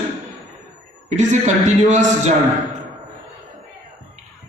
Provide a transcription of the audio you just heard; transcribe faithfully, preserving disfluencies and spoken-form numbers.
It is a continuous journey.